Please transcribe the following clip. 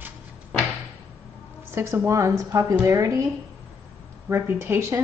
Six of Wands, popularity, reputation.